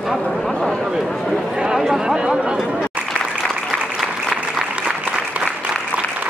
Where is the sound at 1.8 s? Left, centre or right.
Centre.